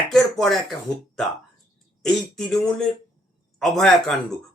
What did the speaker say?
একের পর এক হত্যা, এই তৃণমূলের অভয়াকাণ্ড।